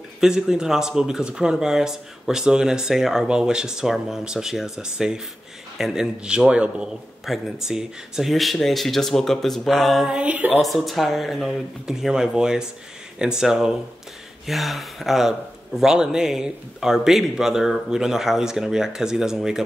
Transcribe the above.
Physically into the hospital because of coronavirus, we're still gonna say our well wishes to our mom so she has a safe and enjoyable pregnancy. So here's Shanae, she just woke up as well. Hi. Also tired, I know you can hear my voice. And so, yeah, Rollin, our baby brother, we don't know how he's gonna react because he doesn't wake up.